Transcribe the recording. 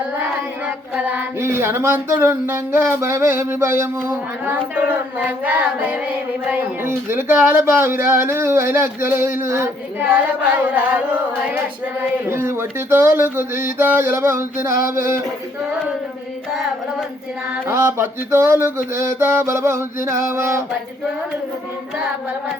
ఈ హనుమంతుడుండంగా భయమేమి భయము. ఈ సిలికాల పావిరాలు వైలక్షలేలు. ఈ వట్టి తోలుకు సీత జలభంసినావే. ఆ పచ్చి తోలుకు సీత బలభంసినావా.